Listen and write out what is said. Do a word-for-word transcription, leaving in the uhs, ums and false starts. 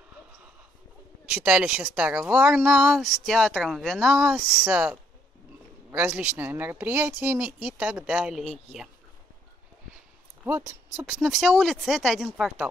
Читалище Старого Варна, с театром вина, с различными мероприятиями и так далее. Вот, собственно, вся улица — это один квартал.